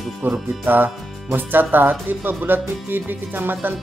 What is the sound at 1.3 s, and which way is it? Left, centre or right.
Speech, right.